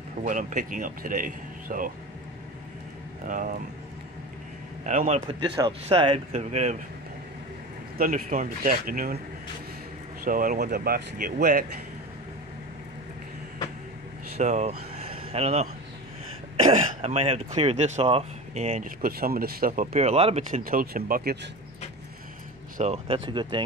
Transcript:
for what I'm picking up today. So I don't want to put this outside because we're going to have thunderstorms this afternoon. So I don't want that box to get wet. So I don't know. I might have to clear this off and just put some of this stuff up here. A lot of it's in totes and buckets, so that's a good thing.